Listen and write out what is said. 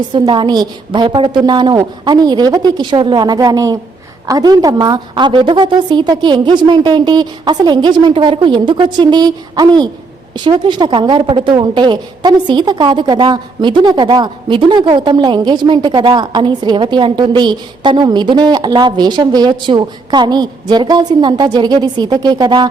ఇస్తుందా అని భయపడుతున్నాను అని రేవతి కిషోర్లు అనగానే, అదేంటమ్మా ఆ విధవతో సీతకి ఎంగేజ్మెంట్ ఏంటి, అసలు ఎంగేజ్మెంట్ వరకు ఎందుకు వచ్చింది అని శివకృష్ణ కంగారు పడుతూ ఉంటే, తను సీత కాదు కదా, మిథున కదా, మిథున గౌతంల ఎంగేజ్మెంట్ కదా అని శ్రీవతి అంటుంది. తను మిథునే అలా వేషం వేయొచ్చు, కానీ జరగాల్సిందంతా జరిగేది సీతకే కదా.